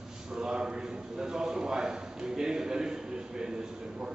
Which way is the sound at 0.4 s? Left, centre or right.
Centre.